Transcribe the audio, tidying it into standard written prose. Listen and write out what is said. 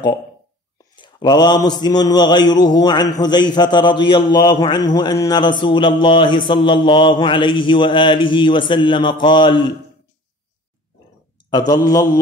روى مسلم وغيره عن حذيفة رضي الله عنه أن رسول الله صلى الله عليه وآله وسلم قال: أضل.